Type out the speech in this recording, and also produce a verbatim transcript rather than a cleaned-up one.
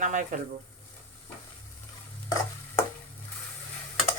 নামাই ফেলবো।